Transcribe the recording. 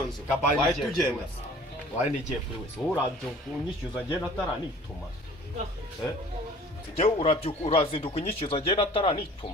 Kabari. Wahita ugenda. Waye nigiye kuri wese, wowe urabyuka unyishyuza ngenda ataranituma. Eh? Njyewe urabyuka urazinduka unyishyuza ngenda ataranituma.